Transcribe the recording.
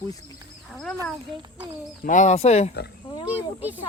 আমরা মাছ দেখছি। মাছ আছে।